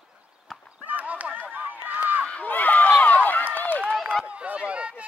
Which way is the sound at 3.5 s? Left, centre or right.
Left.